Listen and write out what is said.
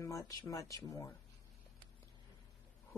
Much, much more.